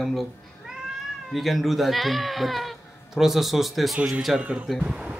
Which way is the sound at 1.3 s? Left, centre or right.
Centre.